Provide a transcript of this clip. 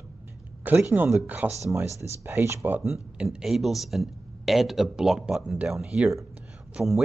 Clicking on the Customize this page button enables an Add a Block button down here, from where